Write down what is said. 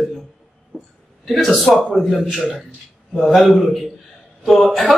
দিলাম, ঠিক আছে, সোয়াপ করে দিলাম বিষয়টাকে বা ভ্যালুগুলোকে। তো এখন।